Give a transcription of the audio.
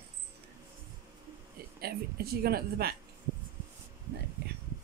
Has she gone at the back? There we go.